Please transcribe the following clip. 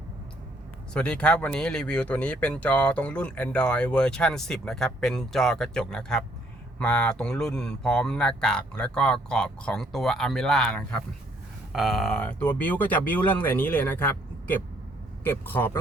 สวัสดีครับ วันนี้รีวิวตัวนี้เป็นจอตรงรุ่น Android เวอร์ชัน10 นะครับ เป็นจอกระจกนะครับ มาตรงรุ่นพร้อมหน้ากากและก็กรอบของตัว a m e l a นะครับ ตัวบิวก็จะบิวเรื่องแต่นี้เลยนะครับ เก็บขอบ